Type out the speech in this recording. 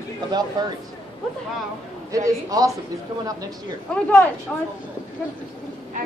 About furries. What the? Wow. It is awesome. It's coming out next year. Oh my god. Oh,